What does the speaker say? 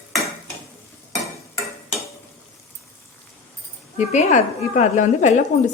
இப்போ அதில் வந்து வெள்ளைப்பூண்டு.